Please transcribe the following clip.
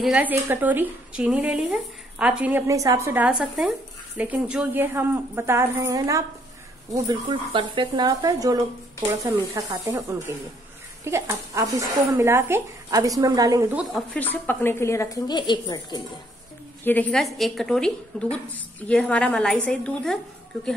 ये गाइस एक कटोरी चीनी ले ली है, आप चीनी अपने हिसाब से डाल सकते हैं, लेकिन जो ये हम बता रहे हैं नाप वो बिल्कुल परफेक्ट नाप है, जो लोग थोड़ा सा मीठा खाते हैं उनके लिए, ठीक है। अब इसको हम मिला के अब इसमें हम डालेंगे दूध और फिर से पकने के लिए रखेंगे 1 मिनट के लिए। ये देखिए गाइस एक कटोरी दूध, ये हमारा मलाई सहित दूध है क्योंकि।